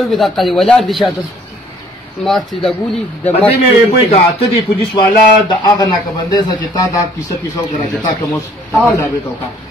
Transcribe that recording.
دا قضیه ولاړ دي شاته مارکس دا ګولي د په دې مې پوه کا، ته دې پولیس والا د هغه ناکبندۍ سره چې تا دا کیسه پیښه وکړه چې تا کوم اوس ثابت وکړه.